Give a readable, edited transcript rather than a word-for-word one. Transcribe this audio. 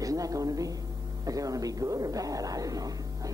Isn't that going to be? Is it going to be good or bad? I don't know.